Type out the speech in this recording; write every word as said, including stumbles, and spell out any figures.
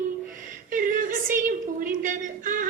ரகசியம் புரிந்தது.